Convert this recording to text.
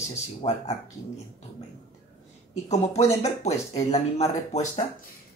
Es igual a 520. Y como pueden ver, pues es la misma respuesta.